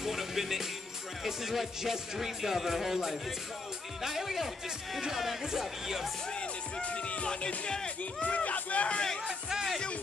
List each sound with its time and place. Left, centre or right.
0.0 s music: centre
6.3 s music: left
7.2 s speech: left
8.0 s speech: left